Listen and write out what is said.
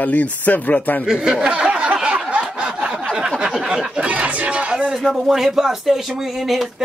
Lean several times before. Atlanta's number one hip hop station. We in here.